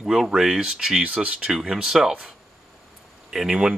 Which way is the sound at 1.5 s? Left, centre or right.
Centre.